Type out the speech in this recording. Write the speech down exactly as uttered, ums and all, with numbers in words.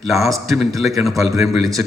Last മിനിറ്റിലൊക്കെയാണ് പലരെയും വിളിച്ചിട്ട്.